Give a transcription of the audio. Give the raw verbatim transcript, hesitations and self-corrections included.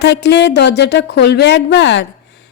থাকলে দরজাটা খুলবে একবার?